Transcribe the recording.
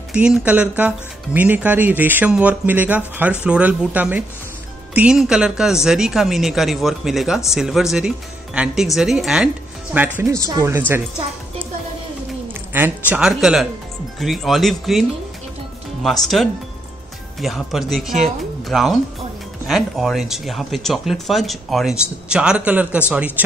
3 colour का मीनेकारी रेशम work मिलेगा हर फ्लोरल बूटा में। 3 कलर का जरी का मीनेकारी वर्क मिलेगा, silver zari, antique zari and matte finish golden zari. And 4 colour, olive green, mustard, यहाँ पर देखिए brown and orange, यहाँ पे chocolate fudge, orange. तो 4 कलर का, सॉरी।